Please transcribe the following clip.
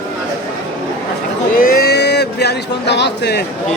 42 পর্যন্ত দাম আছে।